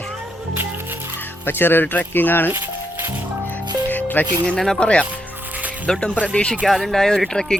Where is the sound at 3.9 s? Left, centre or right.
Left.